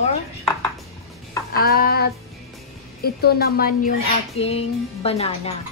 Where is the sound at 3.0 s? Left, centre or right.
Left.